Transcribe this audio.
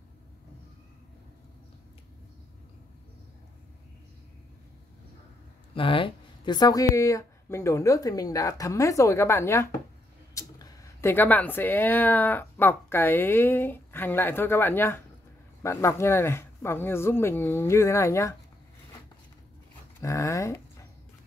Đấy, thì sau khi mình đổ nước thì mình đã thấm hết rồi các bạn nhé. Thì các bạn sẽ bọc cái hành lại thôi các bạn nhé. Bạn bọc như này này, bọc như giúp mình như thế này nhá. Đấy.